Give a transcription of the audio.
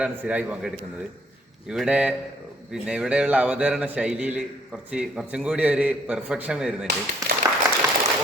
സ്ഥിരമായി പങ്കെടുക്കുന്നത്. ഇവിടെ പിന്നെ ഇവിടെയുള്ള അവതരണ ശൈലിയിൽ കുറച്ചും കൂടി ഒരു പെർഫെക്ഷൻ വരുന്നുണ്ട്.